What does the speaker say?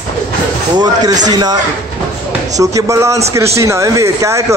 Goed, Christina. Zoek je balans, Christina. En weer kijken.